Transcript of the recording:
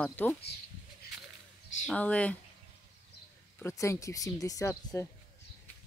Але процентів 70 це.